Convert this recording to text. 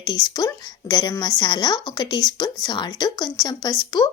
Tea spoon garam masala, 1 tea spoon salt, కొంచెం పసుపు.